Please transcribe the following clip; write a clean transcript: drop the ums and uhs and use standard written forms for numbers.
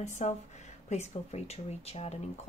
Myself, please feel free to reach out and inquire.